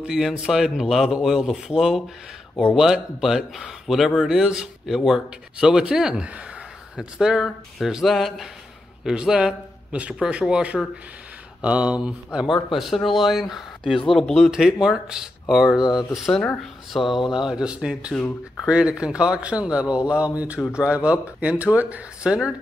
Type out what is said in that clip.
The inside and allow the oil to flow or what, but whatever it is, it worked. So it's in. It's there. There's that. There's that. Mr. Pressure Washer. I marked my center line. These little blue tape marks are the center. So now I just need to create a concoction that'll allow me to drive up into it centered.